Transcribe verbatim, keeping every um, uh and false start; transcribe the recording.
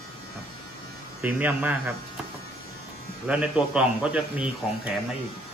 ครับ พรีเมียมมากครับ แล้วในตัวกล่องก็จะมีของแถมมาอีก